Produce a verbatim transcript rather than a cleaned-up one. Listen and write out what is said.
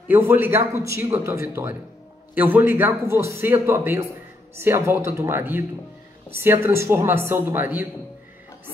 Eu vou ligar contigo a tua vitória. Eu vou ligar com você a tua bênção. Se é a volta do marido, se é a transformação do marido,